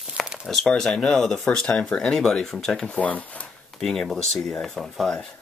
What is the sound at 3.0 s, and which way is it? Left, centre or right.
Speech, left.